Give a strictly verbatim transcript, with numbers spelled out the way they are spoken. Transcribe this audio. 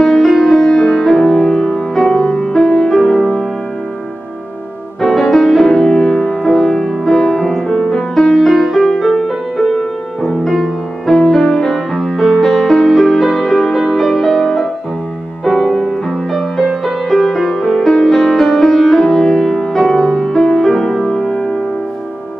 (no speech)